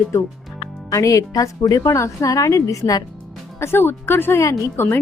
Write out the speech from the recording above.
येतो आणि एकटाच पुढे पण असणार आणि दिसणार, असं उत्कर्ष यांनी कमेंट.